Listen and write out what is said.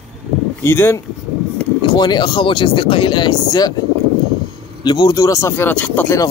إذا اخواني اخواتي أصدقائي الأعزاء، البوردوره صافي راه تحطت لنا.